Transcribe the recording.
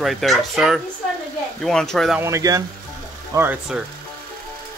Right there, sir. This one again. You want to try that one again? All right, sir.